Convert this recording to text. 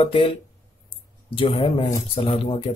तेल जो है मैं सलाह दूंगा कि।